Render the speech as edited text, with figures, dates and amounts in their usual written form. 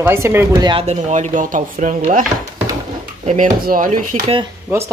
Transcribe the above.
Vai ser mergulhada no óleo igual tá o frango lá. É menos óleo e fica gostosa.